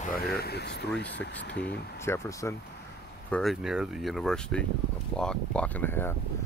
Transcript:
Right here, it's 316 Jefferson, very near the university, a block, block and a half.